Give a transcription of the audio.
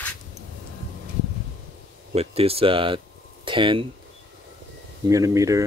With this 10 millimeter